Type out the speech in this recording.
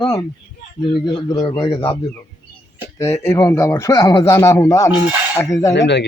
কয়েকে ঝাঁপ দিল। তো এই পর্যন্ত আমার আমার জানা শোনা, আমি আর কিছু জানি না।